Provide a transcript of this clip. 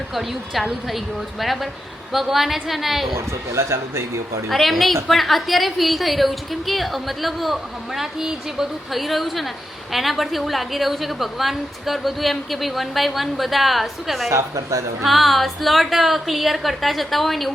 કળિયુગ ચાલુ થઈ ગયો છે, બરાબર? ભગવાને છે ને તો વર્ષો પહેલા ચાલુ થઈ ગયો કળિયુગ. અરે એમ નહીં, પણ અત્યારે ફીલ થઈ રહ્યું છે, કેમ કે મતલબ હમણાંથી જે બધું થઈ રહ્યું છે ને, એના પરથી એવું લાગી રહ્યું છે કે ભગવાન શિખર બધું એમ કે ભાઈ one by one બધા, શું કહેવાય, સાફ કરતા જાઓ. હા, સ્લોટ ક્લિયર કરતા જતા હોય ને.